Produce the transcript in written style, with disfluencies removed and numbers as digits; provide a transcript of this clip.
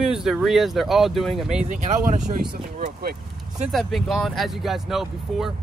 The rheas, they're all doing amazing. And I want to show you something real quick. Since I've been gone, as you guys know before,